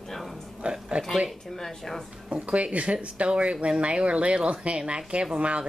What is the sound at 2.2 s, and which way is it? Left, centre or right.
A woman's voice, right.